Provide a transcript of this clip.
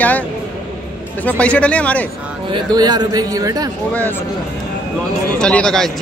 क्या है इसमें पैसे डले हमारे? 2000 रुपए की बेटा। चलिए तो गाइस।